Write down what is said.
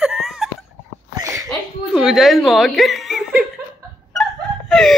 Pooja is mocking.